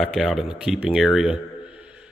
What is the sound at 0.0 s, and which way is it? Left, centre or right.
A man's voice, centre.